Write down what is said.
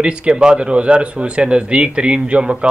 और इसके बाद रोज़ा रसूल से नज़दीक तरीन जो मकाम।